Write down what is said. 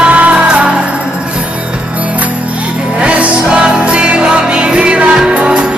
Es contigo mi vida.